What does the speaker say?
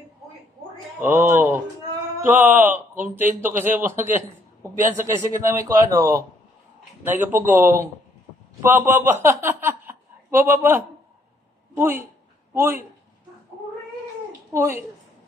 Oh. To, kontento kasi mo kumpiyansa kasi kita may ko ano. Nagapugong. Pa pa pa. Pa pa pa. Uy, uy. Uy.